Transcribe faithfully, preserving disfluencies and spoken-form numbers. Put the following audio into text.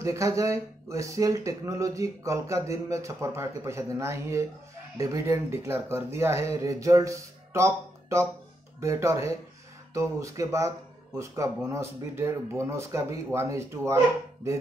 देखा जाए H C L technology कल का दिन में छप्पर फाड़ के पैसा देना ही है, डिविडेंड डिक्लेयर कर दिया है, results top top better है। तो उसके बाद उसका बोनस भी बोनस का भी one is to one they.